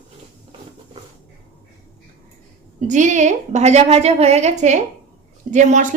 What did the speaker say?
জিরে ভাজা ভাজা হয়ে গেছে। যে মশলা।